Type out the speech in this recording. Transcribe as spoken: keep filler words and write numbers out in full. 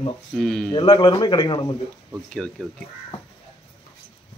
ம். எல்லா கலருமே கிடைக்கணும் நமக்கு. Okay okay okay.